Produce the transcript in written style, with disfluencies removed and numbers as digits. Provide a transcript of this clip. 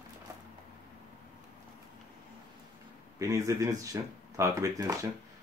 Beni izlediğiniz için, takip ettiğiniz için.